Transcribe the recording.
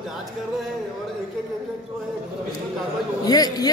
जांच कर रहे हैं और एक एक एक एक जो है इसमें कार्रवाई। ये।